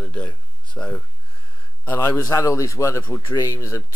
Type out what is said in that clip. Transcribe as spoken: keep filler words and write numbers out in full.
To do. So, and I was had all these wonderful dreams of.